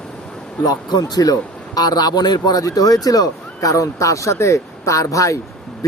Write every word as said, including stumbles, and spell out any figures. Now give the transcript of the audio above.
লক্ষণ ছিল। আর রাবণের পরাজিত হয়েছিল কারণ তার সাথে তার ভাই।